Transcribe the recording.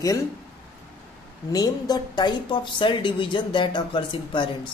Name the type of cell division that occurs in parents.